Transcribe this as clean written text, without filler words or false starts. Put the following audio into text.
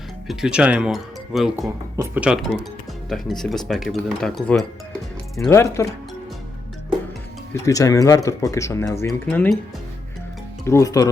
Підключаємо вилку, ну, спочатку по техніці безпеки будемо так, в інвертор. Підключаємо інвертор, поки що не ввімкнений. Другу сторону.